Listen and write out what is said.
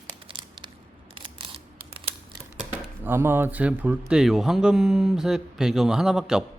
아마 제가 볼 때 요 황금색 배경은 하나밖에.